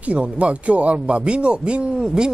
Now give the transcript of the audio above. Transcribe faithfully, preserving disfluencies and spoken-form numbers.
飲んで、まあ今日、あの、まあ瓶の、瓶、瓶。